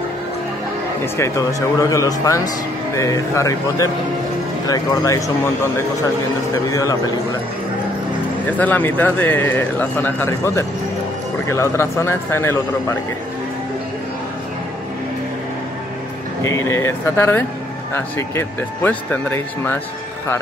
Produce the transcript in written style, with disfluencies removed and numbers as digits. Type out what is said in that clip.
Y es que hay todo. Seguro que los fans de Harry Potter recordáis un montón de cosas viendo este vídeo de la película. Esta es la mitad de la zona de Harry Potter, porque la otra zona está en el otro parque. Iré esta tarde, así que después tendréis más Harry.